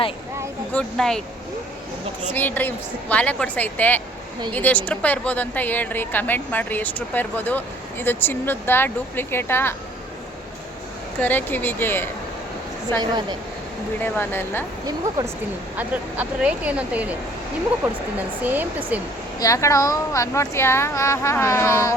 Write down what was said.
Good night, sweet dreams. ವಾಲೆ ಕೊಡ್ಸೈತೆ. ಇದು ಎಷ್ಟು ರೂಪಾಯಿ ಇರ್ಬೋದು ಅಂತ ಹೇಳ್ರಿ, ಕಮೆಂಟ್ ಮಾಡ್ರಿ ಎಷ್ಟು ರೂಪಾಯಿ ಇರ್ಬೋದು. ಇದು ಚಿನ್ನದ ಡೂಪ್ಲಿಕೇಟಾ? ಕರೆ ಕಿವಿಗೆ. ಬಿಳೆವಾಲೆ. ಬಿಳೆ ವಾಲೆ ಅಲ್ಲ. ನಿಮಗೂ ಕೊಡಿಸ್ತೀನಿ. ಅದ್ರ ರೇಟ್ ಏನು ಅಂತ ಹೇಳಿ, ನಿಮಗೂ ಕೊಡಿಸ್ತೀನಿ ನಾನು, same to same. ಯಾಕಣೋ ಹಂಗೆ ನೋಡ್ತೀಯಾ? ಆಹಾ.